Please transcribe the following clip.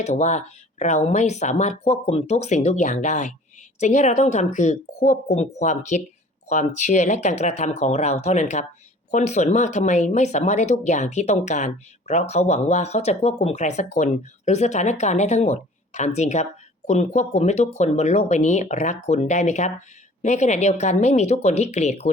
เถอะว่าเราไม่สามารถควบคุมทุกสิ่งทุกอย่างได้ สิ่งที่เราต้องทำคือควบคุมความคิด ความเชื่อและการกระทำของเราเท่านั้นครับ คนส่วนมากทำไมไม่สามารถได้ทุกอย่างที่ต้องการ เพราะเขาหวังว่าเขาจะควบคุมใครสักคน หรือสถานการณ์ได้ทั้งหมด ถามจริงครับ คุณควบคุมให้ทุกคนบนโลกใบนี้รักคุณได้ไหมครับ ในขณะเดียวกันไม่มีทุกคนที่เกลียดคุณ